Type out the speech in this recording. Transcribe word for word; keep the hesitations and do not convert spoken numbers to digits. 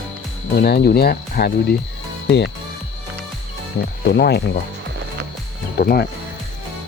เออนะอยู่เนี่ยหาดูดินี่ เนี่ยตัวน้อยเห็นก่อน ตัวน้อย